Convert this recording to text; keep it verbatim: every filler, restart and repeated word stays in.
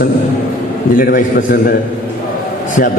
ജില്ലയുടെ vice president Shri.